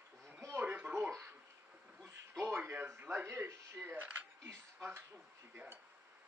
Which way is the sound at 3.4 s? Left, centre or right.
Right.